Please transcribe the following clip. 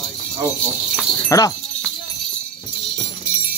हटा।